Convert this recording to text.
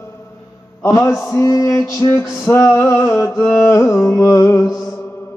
Asiye çıksa adımız.